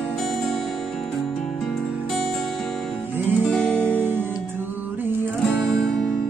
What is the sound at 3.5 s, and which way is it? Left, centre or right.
Music, centre.